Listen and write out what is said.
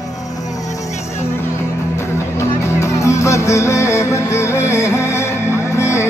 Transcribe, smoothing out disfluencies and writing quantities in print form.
बदले बदले हैं।